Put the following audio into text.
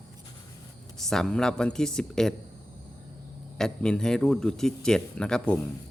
สำหรับวันที่ 11 แอดมินให้รูดอยู่ที่ 7 นะครับผม